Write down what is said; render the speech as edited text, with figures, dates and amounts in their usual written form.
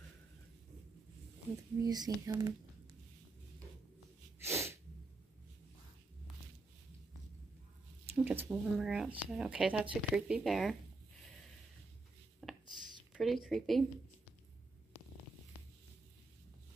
The museum. I think it's warmer outside. Okay, that's a creepy bear. That's pretty creepy.